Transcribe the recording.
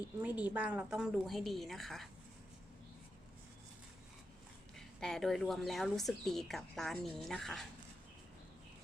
ไม่ดีบ้างเราต้องดูให้ดีนะคะ แต่โดยรวมแล้วรู้สึกดีกับร้านนี้นะคะ